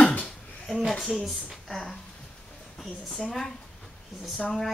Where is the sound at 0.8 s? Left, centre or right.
Centre.